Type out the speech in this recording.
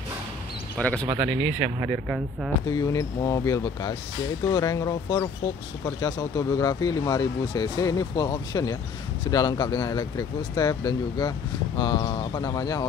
Pada kesempatan ini saya menghadirkan satu unit mobil bekas, yaitu Range Rover Vogue Supercharged Autobiography 5000 cc. Ini full option ya, sudah lengkap dengan electric footstep dan juga apa namanya,